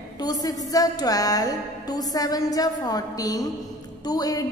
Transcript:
2 6 जा 12, 2 7 जा 14, 2 8।